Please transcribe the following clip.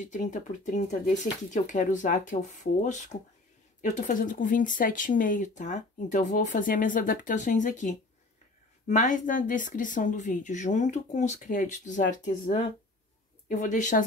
De 30 por 30 desse aqui que eu quero usar, que é o fosco, eu tô fazendo com 27,5, tá? Então, eu vou fazer as minhas adaptações aqui. Mas na descrição do vídeo, junto com os créditos artesã, eu vou deixar as